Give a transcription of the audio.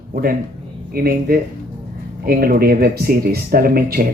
உடன் இணைந்து எங்களுடைய வெப் சீரிஸ் தலைமைச் செயல்.